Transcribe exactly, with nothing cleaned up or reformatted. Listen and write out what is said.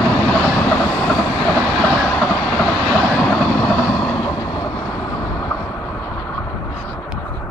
(no speech)